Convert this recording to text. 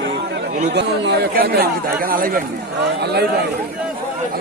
কেন নাম কিতা? এখানে আলাই ভাই? আলাই ভাই।